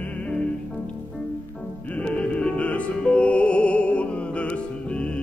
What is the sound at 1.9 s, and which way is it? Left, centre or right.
Music, centre.